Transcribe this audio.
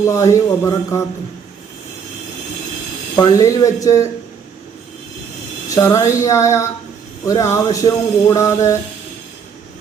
അല്ലാഹി വബറകാതുഹു. പള്ളിയിൽ വെച്ച് ശറഇയ്യായ ഒരാവശ്യവും കൂടാതെ.